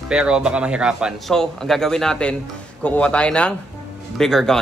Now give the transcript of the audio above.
Pero baka mahirapan. So, ang gagawin natin, kukuha tayo ng bigger gun.